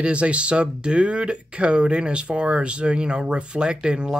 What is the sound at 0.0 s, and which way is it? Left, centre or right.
Speech, right.